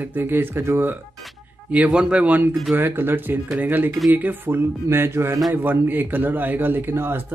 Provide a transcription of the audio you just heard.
सकते हैं कि इसका जो ये one by one जो है कलर चेंज करेगा, लेकिन ये कि फुल में जो है ना वन एक कलर आएगा, लेकिन आहिस्ता।